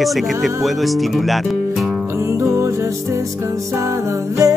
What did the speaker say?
Sé que te puedo estimular. Cuando ya estés cansada de.